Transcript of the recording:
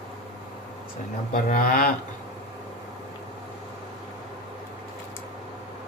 ใส่น้ำปลาร้า